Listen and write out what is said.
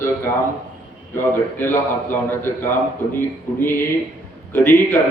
काम किंवा घटनेला हात लावण्याचं काम कुणीही कधीही करणार.